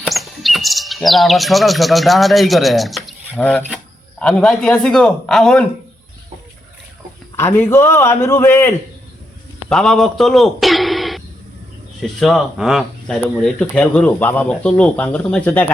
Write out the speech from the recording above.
কেরা আবার সকাল সকাল ডাহাডাহি করে? হ্যাঁ, আমি বাইতে আছি গো, আহুন। আমি গো, আমি রুবেল, বাবা ভক্ত লোক। শিষ্য। হ্যাঁ। তাই মোরে একটু খেয়াল করো, বাবা ভক্ত লোক, আঙ্গার তো মাইছে দেখা।